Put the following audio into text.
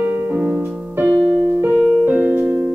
(no speech)